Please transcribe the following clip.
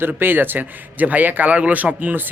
পেয়ে যাচ্ছেন। যে ভাইয়া কালারগুলো সম্পূর্ণ।